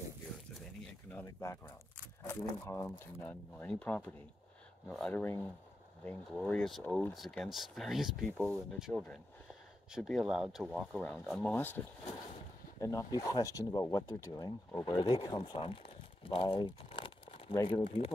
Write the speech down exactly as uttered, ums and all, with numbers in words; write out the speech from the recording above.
Of any economic background, doing harm to none nor any property, nor uttering vainglorious oaths against various people and their children, should be allowed to walk around unmolested and not be questioned about what they're doing or where they come from by regular people.